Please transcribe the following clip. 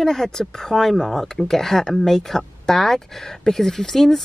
I'm gonna head to Primark and get her a makeup bag, because if you've seen the